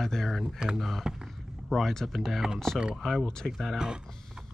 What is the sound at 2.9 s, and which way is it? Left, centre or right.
Speech, centre.